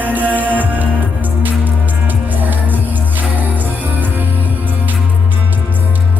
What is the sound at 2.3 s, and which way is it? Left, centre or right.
Music, right.